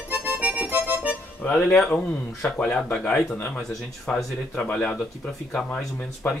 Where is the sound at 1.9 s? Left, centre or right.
Left.